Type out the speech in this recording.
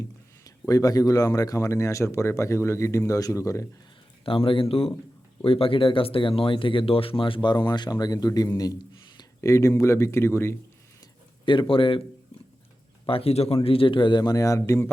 ওই পাখিগুলো আমরা খামারে নিয়ে আসার পরে পাখিগুলো কি ডিম দেওয়া শুরু করে। তা আমরা কিন্তু ওই পাখিটার কাছ থেকে 9 থেকে 10 মাস 12 মাস আমরা কিন্তু ডিম নিই, এই ডিমগুলো বিক্রি করি। এরপরে পাখি যখন রিজেক্ট হয়ে যায়, মানে আর ডিম।